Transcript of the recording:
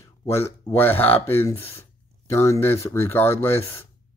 What happens during this regardless.